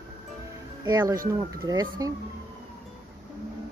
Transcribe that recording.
Elas não apodrecem.